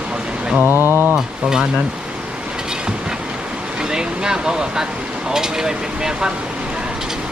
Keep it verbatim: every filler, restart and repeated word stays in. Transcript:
อ๋อ ประมาณนั้น ตัวไหนงามเขาก็ตัดเขาไว้ไว้เป็นแม่พันธุ์นี่นะ